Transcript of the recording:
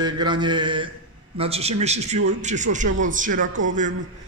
Granie, znaczy się myślisz przyszłościowo z Sierakowem,